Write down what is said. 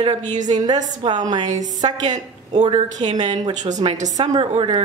Ended up using this while my second order came in, which was my December order.